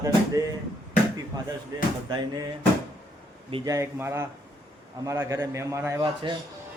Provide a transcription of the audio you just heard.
Father's Day, happy Father's Day બધાને. બીજા એક અમારા ઘરે મહેમાન આવ્યા છે.